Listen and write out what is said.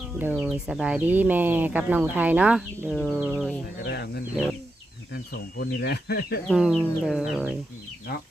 โดยสบายดีแม่กับน้องอุทัยเนาะโดย ก็ได้เอาเงินให้ทั้งสองคนนี่แหละ โดย เนาะ.